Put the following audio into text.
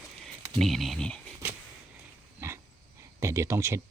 นี่นี่นี่ นะ แต่เดี๋ยวต้องเช็ด